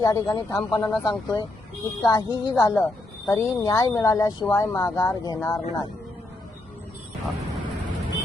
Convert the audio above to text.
या ठिकाणी ठामपणानं सांगतोय की काहीही झालं तरी न्याय मिळाल्याशिवाय माघार घेणार नाही.